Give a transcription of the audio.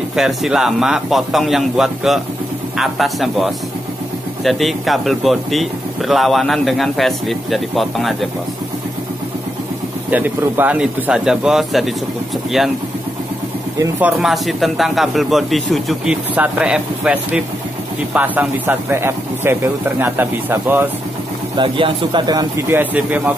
Versi lama potong yang buat ke atasnya bos. Jadi kabel bodi berlawanan dengan facelift, jadi potong aja bos. Jadi perubahan itu saja bos. Jadi cukup sekian informasi tentang kabel bodi Suzuki Satria FU facelift dipasang di Satria FU CBU, ternyata bisa bos. Bagi yang suka dengan video SJPM.